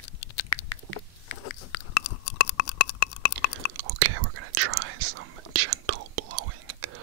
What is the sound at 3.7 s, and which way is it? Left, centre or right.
Whispering, right.